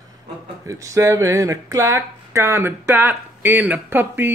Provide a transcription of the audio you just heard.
It's 7 o'clock on the dot in the puppy.